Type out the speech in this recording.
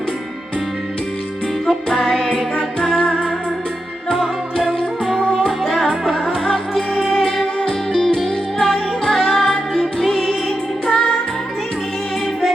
คบไปกับเขา น้องจึงรู้จักความจริง ไหลมากี่ปีทั้งที่มีแฟ